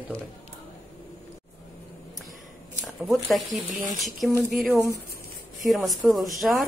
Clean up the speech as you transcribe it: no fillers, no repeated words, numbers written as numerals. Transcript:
Вот такие блинчики мы берем. Фирма «С пылу с жару».